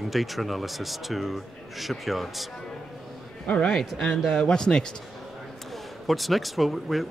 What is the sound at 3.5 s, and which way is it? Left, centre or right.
Speech, left.